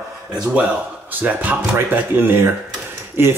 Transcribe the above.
as well. So that pops right back in there if